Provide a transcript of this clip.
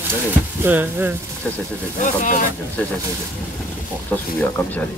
美女，谢谢谢谢，感谢感谢，谢谢谢谢。哦，这需要感谢你。